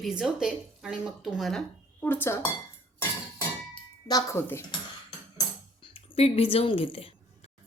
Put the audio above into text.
भिजवते आणि मग तुम्हाला पुढचं दाखवते. पीठ भिजवून घेते.